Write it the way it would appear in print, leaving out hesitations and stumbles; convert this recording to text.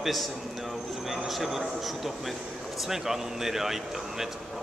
Պես ուզում էի նշել, որ շուտով մենք կգցնենք անունները այդ մեծ։